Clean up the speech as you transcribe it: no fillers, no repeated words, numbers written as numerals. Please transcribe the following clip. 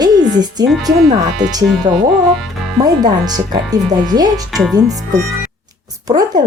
Зі стін кімнати чи ігрового майданчика і вдає, що він спить. З.